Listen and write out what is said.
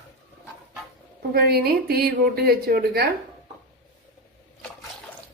അപ്പോൾ ഇനി തീ കൂട്ടി വെച്ച് കൊടുക്കാം.